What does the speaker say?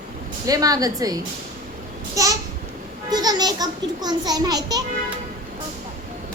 लय मागच आहे. ते तुझा मेकअप किट कोणचा आहे माहिती आहे?